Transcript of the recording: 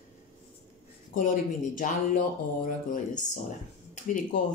Colori quindi giallo, oro e colori del sole. Vi ricordo.